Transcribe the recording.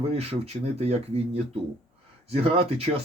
Вирішив чинити як Вінніту. Зіграти чесно.